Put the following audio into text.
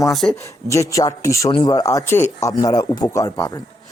মাসে যে 4টি শনিবার আছে আপনারা উপকার পাবেন।